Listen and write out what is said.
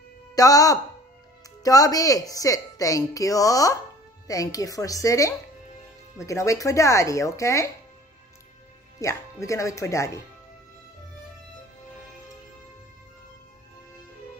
Toby, sit. Thank you. Thank you for sitting. We're gonna wait for Daddy, okay? Yeah, we're gonna wait for Daddy.